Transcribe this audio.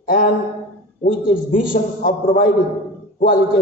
And with its vision of providing quality.